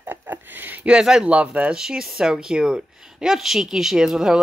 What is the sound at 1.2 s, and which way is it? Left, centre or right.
Speech, right.